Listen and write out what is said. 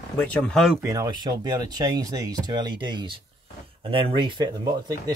Which I'm hoping I shall be able to change these to LEDs and then refit them. But I think